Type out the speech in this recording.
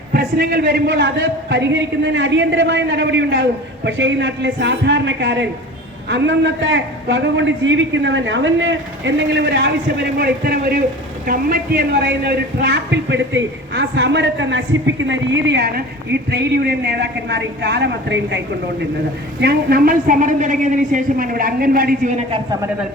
പ്രശ്നങ്ങൾ വരുമ്പോൾ അത് പരിഹരിക്കുന്നതിന് അടിയന്തരമായ നടപടി ഉണ്ടാകും. പക്ഷേ ഈ നാട്ടിലെ സാധാരണക്കാരൻ, അന്നന്നത്തെ വക കൊണ്ട് ജീവിക്കുന്നവൻ, അവന് എന്തെങ്കിലും ഒരു ആവശ്യം വരുമ്പോൾ ഇത്തരം ഒരു കമ്മിറ്റി എന്ന് പറയുന്ന ഒരു ട്രാപ്പിൽപ്പെടുത്തി ആ സമരത്തെ നശിപ്പിക്കുന്ന രീതിയാണ് ഈ ട്രേഡ് യൂണിയൻ നേതാക്കന്മാർ ഈ കാലം അത്രയും കൈക്കൊണ്ടുകൊണ്ടിരുന്നത്. നമ്മൾ സമരം തുടങ്ങിയതിന് ശേഷമാണ് ഇവിടെ അംഗൻവാടി ജീവനക്കാർ സമരം.